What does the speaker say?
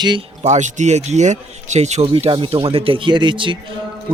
পাশ দিয়ে গিয়ে সেই ছবিটা আমি তোমাদের দেখিয়ে দিচ্ছি।